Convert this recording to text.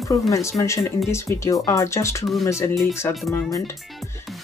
Improvements mentioned in this video are just rumors and leaks at the moment.